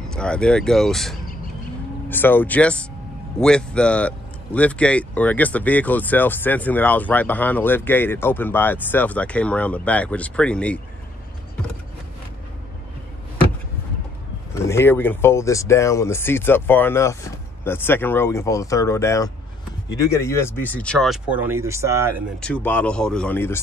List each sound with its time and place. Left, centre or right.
0.1 s speech: centre
14.5 s speech: centre
22.4 s speech: centre